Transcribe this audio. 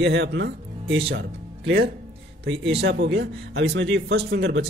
ये है अपना ए शार्प, क्लियर। तो ये ए शार्प हो गया। अब इसमें जो फर्स्ट फिंगर बच